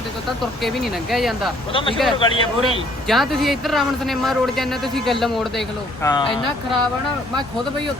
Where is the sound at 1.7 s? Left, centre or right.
Centre.